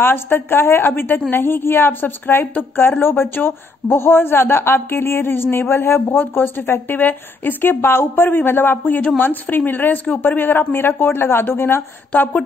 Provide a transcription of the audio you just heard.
आज तक का है। अभी तक नहीं किया आप सब्सक्राइब तो कर लो बच्चों, बहुत ज्यादा आपके लिए रीजनेबल है, बहुत कॉस्ट इफेक्टिव है। इसके ऊपर भी मतलब आपको ये जो मंथ्स फ्री मिल रहे हैं इसके ऊपर भी अगर आप मेरा कोड लगा दोगे ना तो आपको।